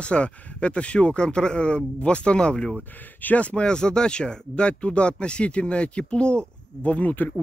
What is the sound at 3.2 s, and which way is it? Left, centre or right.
Speech, left.